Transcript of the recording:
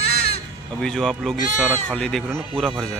अभी जो आप लोग ये सारा खाली देख रहे हो ना, पूरा भर जाएगा।